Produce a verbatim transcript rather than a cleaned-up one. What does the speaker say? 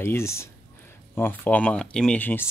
Raízes de uma forma emergencial.